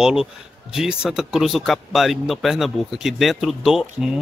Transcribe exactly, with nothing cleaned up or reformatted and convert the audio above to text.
De Santa Cruz do Capibaribe, no Pernambuco, aqui dentro do